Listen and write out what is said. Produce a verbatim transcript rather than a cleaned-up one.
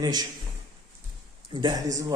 Geniş dəhlizi var.